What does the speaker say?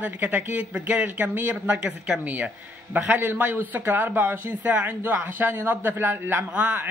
الكتاكيت بتقلل الكمية، بتنقص الكمية. بخلي المي والسكر 24 ساعة عنده عشان ينظف الأمعاء.